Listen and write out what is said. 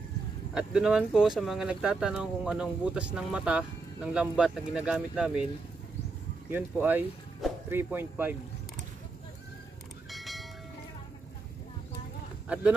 At doon naman po sa mga nagtatanong kung anong butas ng mata ng lambat na ginagamit namin, yun po ay 3.5. At doon